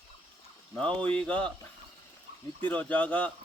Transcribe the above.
ನಾವು ಈಗ ನಿಂತಿರೋ ಜಾಗ.